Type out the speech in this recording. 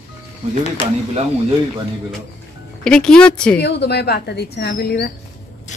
मुझे भी पानी पिलाओ, मुझे भी पानी पिलाओ। এটা কি হচ্ছে? কেউ তোমায় পাত্তা দিচ্ছে না বিলিদা।